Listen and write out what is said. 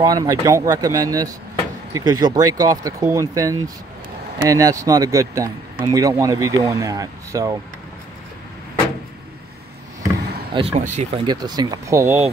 On them. I don't recommend this because you'll break off the cooling fins, and that's not a good thing, and we don't want to be doing that. So I just want to see if I can get this thing to pull over.